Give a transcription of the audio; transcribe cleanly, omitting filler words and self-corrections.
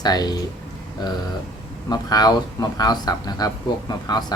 ใส่ มะพร้าวสับนะครับ พวกมะพร้าวสับ